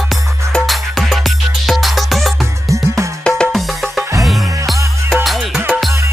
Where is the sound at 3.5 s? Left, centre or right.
Centre.